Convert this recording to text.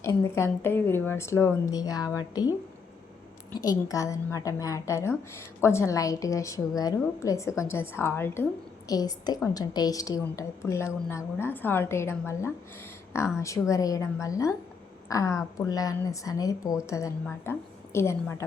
ఎందుకంటే ఇవి రివర్స్లో ఉంది కాబట్టి ఏం కాదనమాట మ్యాటరు. కొంచెం లైట్గా షుగరు ప్లస్ కొంచెం సాల్ట్ వేస్తే కొంచెం టేస్టీగా ఉంటుంది. పుల్లగా ఉన్నా కూడా సాల్ట్ వేయడం వల్ల, షుగర్ వేయడం వల్ల ఆ పుల్లనెస్ అనేది పోతుంది అనమాట. ఇదనమాట.